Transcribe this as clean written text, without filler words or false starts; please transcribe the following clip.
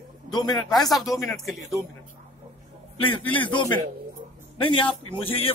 2 minute भाई साहब, 2 minute के लिए, 2 minute please please, 2 minute. नहीं नहीं, आप मुझे ये।